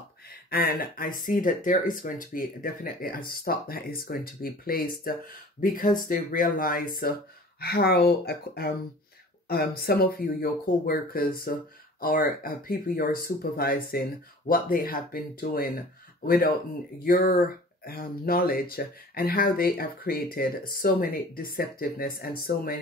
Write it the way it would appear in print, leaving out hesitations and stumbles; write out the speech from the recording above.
And I see that there is going to be definitely a stop that is going to be placed because they realize how some of you, your co-workers or people you're supervising, what they have been doing without your knowledge, and how they have created so many deceptiveness and so many.